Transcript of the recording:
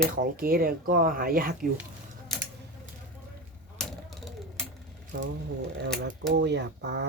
เป็นของเก๊เนี่ยก็หายากอยู่ โอ้โหเอลลาโก้อย่าไป